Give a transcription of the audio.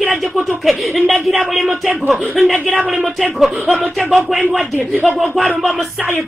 Gikutuke. Ndagira buli mutego, ndagira buli mutego, omutego gw'endwadde ogwo gwalumba omusaayi.